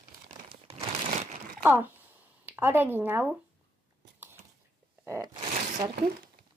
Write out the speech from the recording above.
O, oryginał. Sorki.